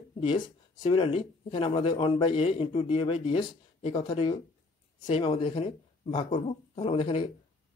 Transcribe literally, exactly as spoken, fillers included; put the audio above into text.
ds। Similarly এখানে আমাদের one by a into dA by ds, এই কথাটি সেম আমাদের এখানে ভাগ করব। তাহলে আমাদের এখানে।